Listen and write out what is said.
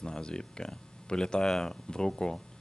Знаю звідки. Прилітає в руку.